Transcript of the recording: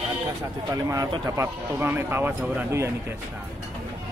Harga 1.500.000 dapat turunan etawa Jawa Randu ya ini guys. Nah.